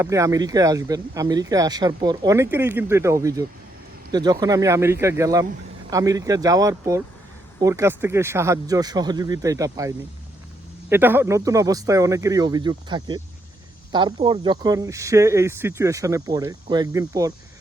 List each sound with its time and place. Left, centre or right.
0.0 s speech: centre